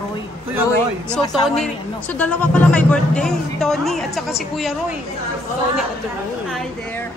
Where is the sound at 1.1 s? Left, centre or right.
Centre.